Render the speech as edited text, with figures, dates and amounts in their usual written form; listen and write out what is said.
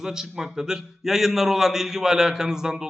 Çıkmaktadır. Yayınlara olan ilgi ve alakanızdan dolayı.